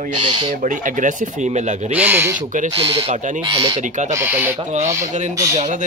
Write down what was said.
ये देखें, बड़ी एग्रेसिव फीमेल लग रही है मुझे, शुक्र है इसने मुझे काटा नहीं, हमें तरीका था पकड़ने का। तो आप अगर इनको ज़्यादा।